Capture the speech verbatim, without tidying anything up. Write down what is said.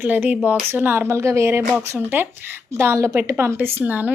లేదు ఈ బాక్స్. నార్మల్గా వేరే బాక్స్ ఉంటే దానిలో పెట్టి పంపిస్తున్నాను.